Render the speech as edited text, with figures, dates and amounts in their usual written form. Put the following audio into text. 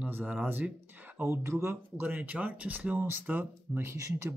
На зарази, а от друга ограничава числеността на хищните.